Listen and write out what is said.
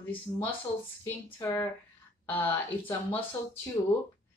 This muscle sphincter, it's a muscle tube.